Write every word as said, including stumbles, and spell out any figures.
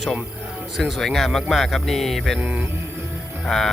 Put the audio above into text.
ชม ซึ่งสวยงามมากๆครับนี่เป็น อ่า